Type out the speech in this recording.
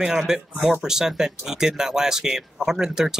On a bit more percent than he did in that last game. 113.